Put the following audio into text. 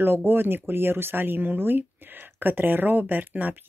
Logodnicul Ierusalimului, către Robert Napier.